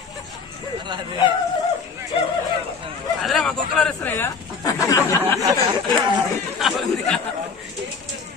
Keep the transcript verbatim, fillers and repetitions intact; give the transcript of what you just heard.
అదే మా కుక్కలు అరుస్తున్నాయా?